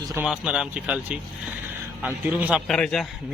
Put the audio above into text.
Room असणार आहे आमची खालची आणि ती रूम साफ करायच्या.